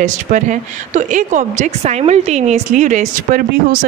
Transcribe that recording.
Rest पर है। तो एक object simultaneously rest पर भी हो सकता।